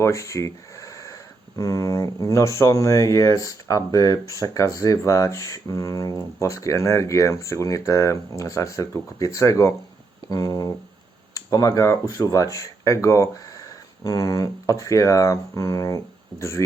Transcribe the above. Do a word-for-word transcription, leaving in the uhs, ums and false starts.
Mm, Noszony jest, aby przekazywać mm, boskie energie, szczególnie te z aspektu kobiecego. Mm, Pomaga usuwać ego, mm, otwiera mm, drzwi.